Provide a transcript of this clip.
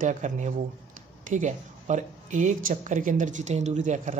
तय करनी है वो, ठीक है। और एक चक्कर के अंदर जितनी दूरी तय कर रहा।